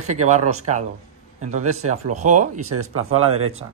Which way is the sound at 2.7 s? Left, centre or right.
Right.